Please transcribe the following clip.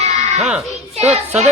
हाँ, तो।